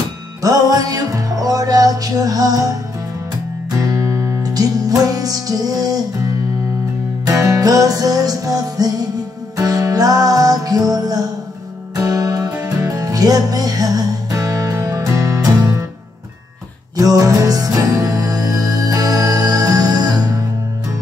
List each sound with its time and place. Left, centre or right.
0.4 s music: right
3.8 s music: right
16.9 s music: right